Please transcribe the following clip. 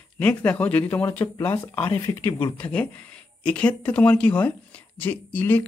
next দেখো, যদি তোমার হচ্ছে প্লাস আর এফেক্টিভ গ্রুপ থাকে, এক্ষেত্রে তোমার কি হয় যে